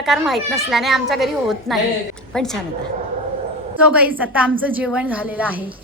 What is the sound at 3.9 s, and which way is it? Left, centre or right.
A woman's voice, centre.